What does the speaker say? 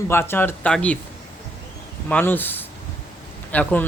বাঁচার তাগিদ মানুষ এখন।